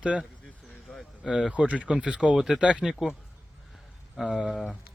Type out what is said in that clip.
Хочуть конфісковувати техніку.